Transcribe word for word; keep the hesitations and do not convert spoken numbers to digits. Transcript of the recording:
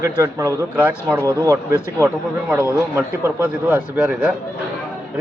Joint ಮಾಡ್ಬೋದು, cracks ಮಾಡ್ಬೋದು, what basic water proofing ಮಾಡ್ಬೋದು. ಮಲ್ಟಿಪರ್ಪಸ್ ಇದು S B R ಇದೆ.